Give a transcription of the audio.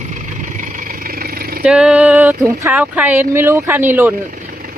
เจอถุงเท้าใครไม่รู้ค่ะนี่หล่น